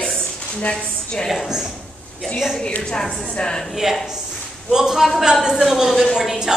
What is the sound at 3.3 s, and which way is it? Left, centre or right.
Speech, centre.